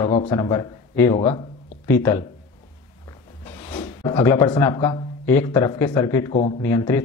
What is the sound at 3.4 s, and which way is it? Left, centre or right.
Speech, centre.